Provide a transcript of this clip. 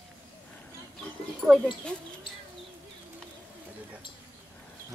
কই দেখি।